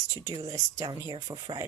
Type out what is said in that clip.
To-do list down here for Friday.